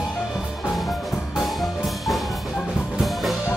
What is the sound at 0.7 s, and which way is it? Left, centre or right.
Music, centre.